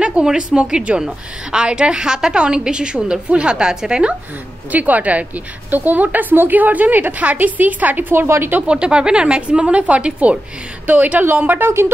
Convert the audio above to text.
কোমরের স্মোকির জন্য। আর এটার হাতাটা অনেক বেশি সুন্দর, ফুল হাতা আছে তাই না, 3/4 আর কি। তো কোমরটা স্মোকি হওয়ার জন্য এটা 36 34 বডিতেও পড়তে পারবেন, আর ম্যাক্সিমাম মনে হয় 44। তো এটা লম্বাটাও কিন্তু।